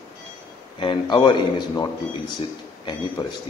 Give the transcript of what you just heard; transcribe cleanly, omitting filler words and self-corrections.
And our aim is not to elicit any parasthetics.